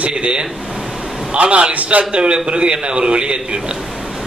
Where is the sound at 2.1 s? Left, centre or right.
Right.